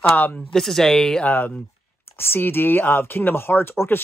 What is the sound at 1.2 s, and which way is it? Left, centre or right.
Speech, left.